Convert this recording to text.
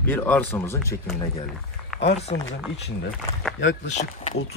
Bir arsamızın çekimine geldik. Arsamızın içinde yaklaşık 30